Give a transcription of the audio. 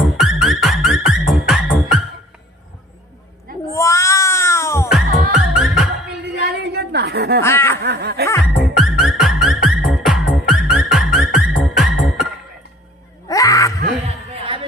Wow!